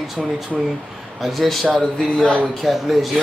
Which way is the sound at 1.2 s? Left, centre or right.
Centre.